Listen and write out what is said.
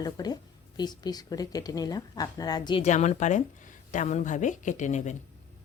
করে piece piece করে কেটে নিলাম। আপনারা যে যেমন পারেন তেমনভাবে কেটে নেবেন।